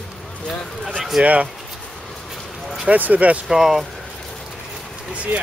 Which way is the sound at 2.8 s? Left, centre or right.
Right.